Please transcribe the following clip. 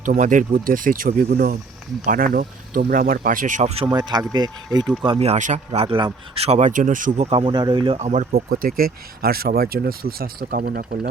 তোমাদের উদ্দেশ্যে ছবিগুলো বানানো। তোমরা আমার পাশে সব সময় থাকবে, এইটুকু আমি আশা রাখলাম। সবার জন্য শুভ কামনা রইল আমার পক্ষ থেকে, আর সবার জন্য সুস্বাস্থ্য কামনা করলাম।